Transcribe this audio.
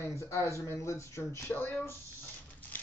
Yzerman, Lidstrom, Chelios.